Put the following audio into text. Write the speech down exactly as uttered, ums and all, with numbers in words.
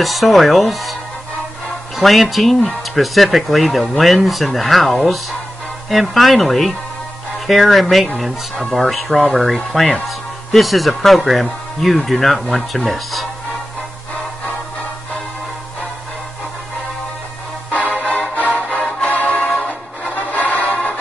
Soils, planting, specifically the whens and the hows, and finally, care and maintenance of our strawberry plants. This is a program you do not want to miss.